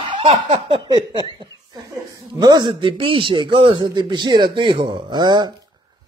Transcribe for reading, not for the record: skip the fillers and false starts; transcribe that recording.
No se te pille, ¿cómo se te pillera tu hijo? ¿Ah?